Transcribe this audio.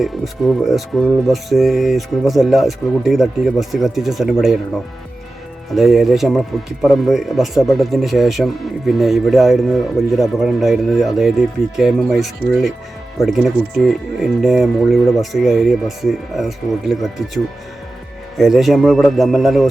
School ബസ്സല്ല, school കുട്ടി തട്ടി bus കത്തിച്ച സ്ഥലം ഇവിടെയാണ് കേട്ടോ. അതായത് ഏകദേശം നമ്മൾ പുക്കിപ്പറമ്പ് ബസ് അപകടത്തിന് ശേഷം പിന്നെ ഇവിടെ ആയിരുന്നു വലിയൊരു അപകടം ഉണ്ടായിരുന്നത്. അതായത് PKMM ഹൈസ്കൂളിൽ പഠിക്കുന്ന കുട്ടീന്റെ മുകളിലൂടെ ബസ് കയറി ബസ് സ്പോട്ടിൽ കത്തിച്ചു. ഏകദേശം നമ്മളിവിടെ ദമ്മല്ലാൽ.